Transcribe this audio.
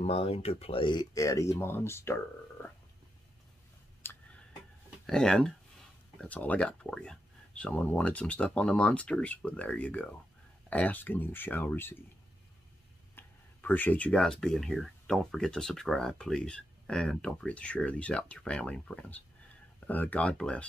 Mind to play Eddie Munster. And that's all I got for you. Someone wanted some stuff on the Munsters? Well, there you go. Ask and you shall receive. Appreciate you guys being here. Don't forget to subscribe, please. And don't forget to share these out with your family and friends. God bless.